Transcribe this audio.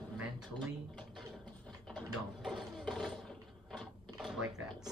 Mentally dumb. Like that.